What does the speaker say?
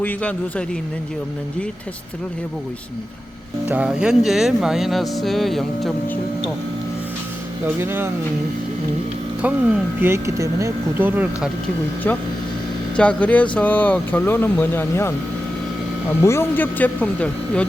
부위가 누설이 있는지 없는지 테스트를 해보고 있습니다. 자, 현재 마이너스 0.7도. 여기는 텅 비어있기 때문에 9도를 가리키고 있죠. 자, 그래서 결론은 뭐냐면 무용접 제품들,